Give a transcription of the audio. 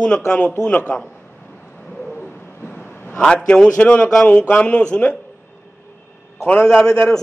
નકામો, તું નકામો. હાથ કે હું શેનો નકામો? હું કામનો છું ને. ખણજ આવે ત્યારે.